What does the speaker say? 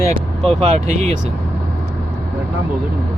এক পা ঠেকে গেছে। নাম বোঝে।